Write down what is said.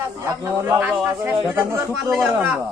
আপনারা শুক্রবারে আমরা।